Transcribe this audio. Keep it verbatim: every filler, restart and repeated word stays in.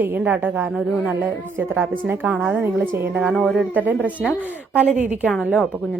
ചെയ്യണ്ട കേട്ടോ. കാരണം ഒരു നല്ല ഫിസിയോതെറാപ്പിസ്റ്റിനെ കാണാതെ നിങ്ങൾ ചെയ്യേണ്ട. കാരണം ഓരോരുത്തരുടെയും പ്രശ്നം പല രീതിക്കാണല്ലോ. അപ്പോൾ കുഞ്ഞിൻ്റെ.